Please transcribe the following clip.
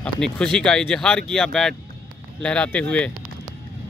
अपनी खुशी का इजहार किया बैट लहराते हुए।